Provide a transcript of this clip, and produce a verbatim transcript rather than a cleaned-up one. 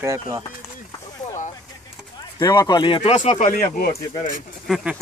Crepe lá. Tem uma colinha, trouxe uma colinha boa aqui, pera aí.